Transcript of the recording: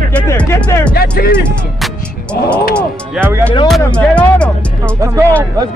Get there, get there. Get there. Oh. Yeah, we got to get on him, get on him. Let's go, let's